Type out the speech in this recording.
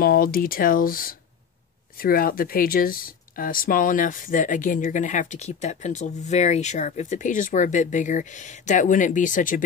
Small details throughout the pages, small enough that, again, you're going to have to keep that pencil very sharp. If the pages were a bit bigger, that wouldn't be such a